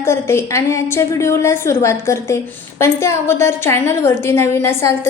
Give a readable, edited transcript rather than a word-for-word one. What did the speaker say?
करते आणि आजच्या व्हिडिओला सुरुवात करते. पण त्या अगोदर चॅनलवरती नवीन असाल तर